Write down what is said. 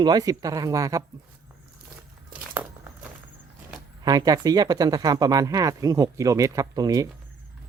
110 ตารางวาครับ ห่างจากสี่แยกประจันตคามประมาณ 5-6 กิโลเมตรครับตรงนี้